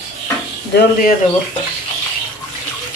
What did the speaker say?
জল দিয়ে দেবো।